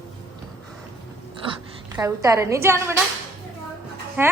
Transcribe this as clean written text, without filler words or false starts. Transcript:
કાંઈ ઉતારે નહીં જાણ બેટા. હે?